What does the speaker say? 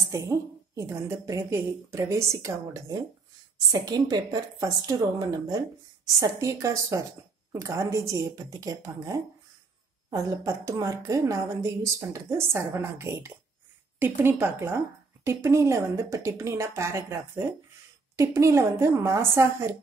நமஸ்தே. இது வந்து பிரவேசிக்காவோடது second paper first Roman number Satya கா ஸ்வர் காந்திஜியை பற்றி கேட்பாங்க. அதில் 10 மார்க்கு. நான் வந்து யூஸ் பண்ணுறது சரவணா கைடு. டிப்பனி பார்க்கலாம். டிப்பனியில் வந்து இப்போ டிப்பனினா பேராகிராஃபு. டிப்பனியில் வந்து மாசாகர்.